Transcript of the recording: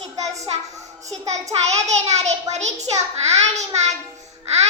शीतल छाया देणारे परीक्षक आणि.